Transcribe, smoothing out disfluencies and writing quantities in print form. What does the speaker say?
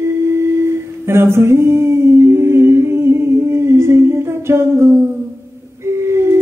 And I'm freezing in the jungle.